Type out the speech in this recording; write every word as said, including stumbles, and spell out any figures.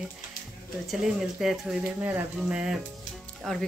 तो चलिए मिलते हैं थोड़ी देर में। और अभी मैं और भी।